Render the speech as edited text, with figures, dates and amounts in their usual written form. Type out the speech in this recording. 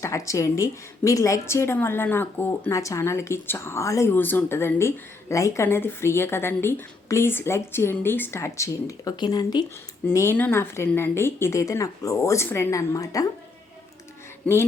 Start చేయండి. మీరు like చేయడం వల్ల నాకు నా ఛానల్కి చాలా యూజ్ ఉంటుందండి. లైక్ అనేది ఫ్రీయే కదండి. ప్లీజ్ లైక్ చేయండి, స్టార్ట్ చేయండి, ఓకేనండి. నేను నా ఫ్రెండ్ అండి, ఇదైతే నా క్లోజ్ ఫ్రెండ్ అనమాట. నేను.